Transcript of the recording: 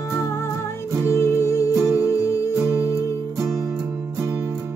Me.